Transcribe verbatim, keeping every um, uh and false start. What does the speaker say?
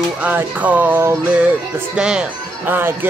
I call it the stamp? I get.